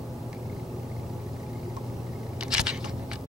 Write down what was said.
(no speech)